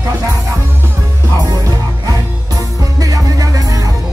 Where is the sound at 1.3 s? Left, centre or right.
Right.